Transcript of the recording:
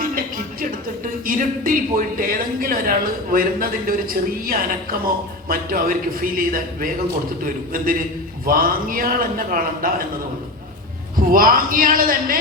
Kit എടുത്തിട്ട് ഇരുട്ടിൽ പോയിട്ട് ഏതെങ്കിലും ഒരാൾ വരുന്നതിന്റെ ഒരു ചെറിയ അനക്കമോ മറ്റോ അവർക്ക് ഫീൽ ചെയ്താൽ വേഗം കൊടുത്തിട്ട് വരും. എന്തിന്? വാങ്ങിയാൾ എന്നെ കാണണ്ട എന്നതുകൊണ്ട്. വാങ്ങിയാൾ തന്നെ.